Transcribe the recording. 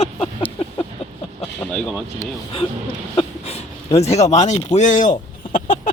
나이가 많긴 해요. 연세가 많이 보여요.